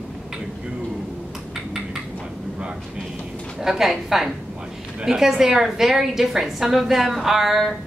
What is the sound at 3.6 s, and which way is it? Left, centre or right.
A woman's voice, centre.